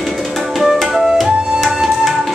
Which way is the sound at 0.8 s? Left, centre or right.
Centre.